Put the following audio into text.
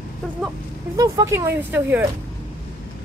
There's no fucking way we still hear it.